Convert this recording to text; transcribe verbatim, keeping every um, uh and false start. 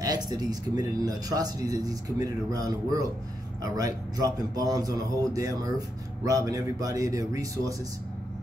Acts that he's committed and the atrocities that he's committed around the world, all right, dropping bombs on the whole damn earth, robbing everybody of their resources.